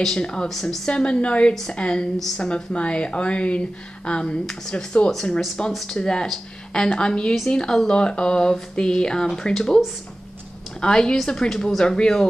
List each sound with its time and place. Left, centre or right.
0.0 s speech: centre
0.8 s speech: centre
1.5 s speech: centre
1.8 s speech: centre
2.1 s speech: centre
2.4 s speech: left
10.8 s speech: centre